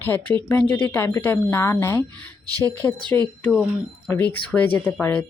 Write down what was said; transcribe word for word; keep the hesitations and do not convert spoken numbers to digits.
হ্যাঁ, ট্রিটমেন্ট যদি time to time না নেয়, সেক্ষেত্রে একটু রিস্ক হয়ে যেতে পারে।